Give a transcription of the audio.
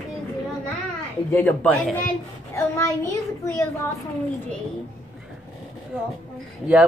209. You're the butthead. And then my Musical.ly is Awesomely J. Yep.